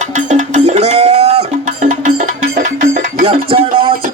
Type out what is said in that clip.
इकडं एकच्या डावाची.